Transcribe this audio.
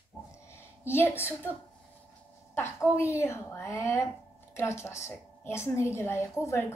Jsou to takovýhle kraťasy. Já jsem nevěděla, jakou velikost.